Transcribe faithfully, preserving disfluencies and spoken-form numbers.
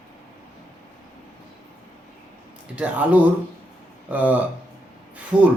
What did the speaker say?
এটা আলুর ফুল।